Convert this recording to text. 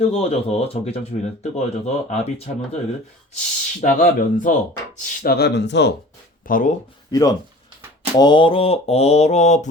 뜨거워져서 전기장치로 인해서 뜨거워져서 압이 차면서 여기서 치 나가면서 바로 이런 얼어.